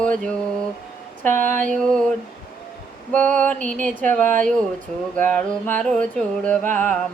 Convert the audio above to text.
જો. છાયો બનીને છવાયો છો, ગાળો મારો છોડવા.